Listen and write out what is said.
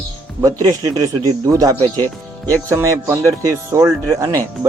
32 litre સુધી દૂધ આપે છે. એક સમયે 15થી 16 લીટર અને.